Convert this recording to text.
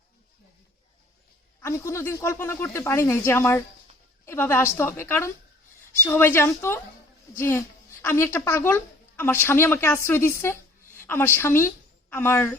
আমি কোনোদিন কল্পনা করতে পারি নাই যে আমার এভাবে আসতে হবে, কারণ সবাই জানতো যে আমি একটা পাগল। আমার স্বামী আমাকে আশ্রয় দিচ্ছে, আমার স্বামী আমার।